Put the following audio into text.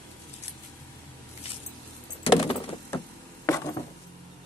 (no speech)